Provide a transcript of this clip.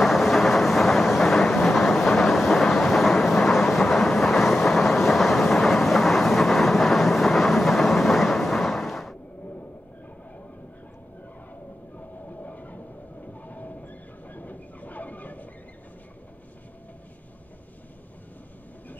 (no speech)